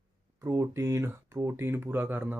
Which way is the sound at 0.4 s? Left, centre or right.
Right.